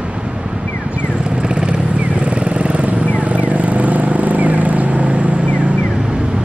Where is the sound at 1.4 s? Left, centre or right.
Right.